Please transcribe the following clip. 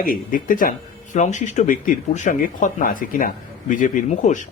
আগে দেখতে চান সংশ্লিষ্ট ব্যক্তির পুরুষাঙ্গে খতনা আছে কিনা। বিজেপির মুখোশ।